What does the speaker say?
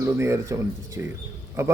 എന്ന് വിചാരിച്ച് അവൻ ചെയ്യും. അപ്പോൾ.